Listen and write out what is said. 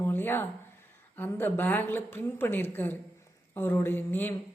இல்லையா, அந்த பேக்கில் பிரிண்ட் பண்ணியிருக்காரு அவருடைய நேம்.